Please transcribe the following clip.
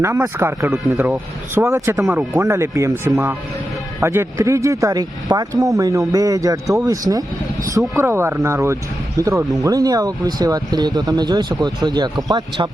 નમસ્કાર ખેડૂત મિત્રો, સ્વાગત છે તમારું ગોંડલ એપીએમસીમાં. આજે ત્રીજી તારીખ, પાંચમો મહિનો 2024ને શુક્રવારના રોજ મિત્રો, ડુંગળીની આવક વિશે વાત કરીએ તો તમે જોઈ શકો છો, જ્યાં કપાસ છાપ.